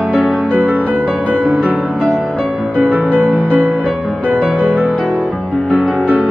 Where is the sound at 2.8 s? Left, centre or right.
Right.